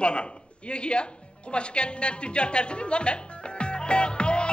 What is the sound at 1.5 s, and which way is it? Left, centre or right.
Music, left.